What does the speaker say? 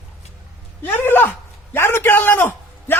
ಏನಿಲ್ಲ, ಯಾರನ್ನು ಕೇಳಲ್ಲ ನಾನು.